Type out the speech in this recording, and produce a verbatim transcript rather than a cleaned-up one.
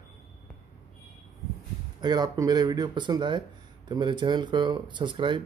अगर आपको मेरे वीडियो पसंद आए तो मेरे चैनल को सब्सक्राइब।